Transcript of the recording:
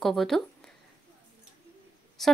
So.